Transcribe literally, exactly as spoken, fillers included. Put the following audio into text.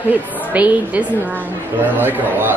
Kate Spade Disneyland. But I like it a lot.